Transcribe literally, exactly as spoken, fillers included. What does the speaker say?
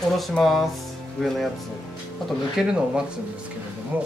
下ろします。上のやつを。あと抜けるのを待つんですけれども。